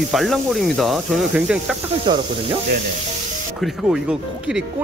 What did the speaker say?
말랑거립니다. 저는 굉장히 딱딱할 줄 알았거든요. 네네. 그리고 이거 코끼리.